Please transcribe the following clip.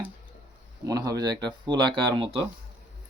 মনে হবে যে একটা ফুল আকার মতো।